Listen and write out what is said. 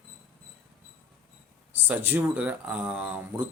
సజీవుడు.